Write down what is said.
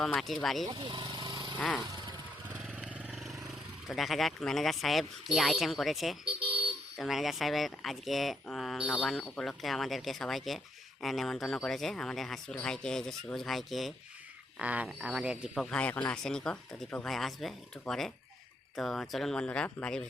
মাটির বাড়ি। হ্যাঁ, তো দেখা যাক ম্যানেজার সাহেব কি আইটেম করেছে। তো ম্যানেজার সাহেবের আজকে নবান্ন উপলক্ষে আমাদেরকে সবাইকে নেমন্তন্ন করেছে, আমাদের হাসিবুল ভাইকে, এই যে সুরজ ভাইকে, আর আমাদের দীপক ভাই এখনও আসেনি কো, তো দীপক ভাই আসবে একটু পরে। তো চলুন বন্ধুরা, বাড়ির।